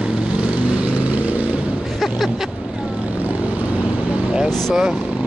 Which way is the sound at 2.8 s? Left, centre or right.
Right.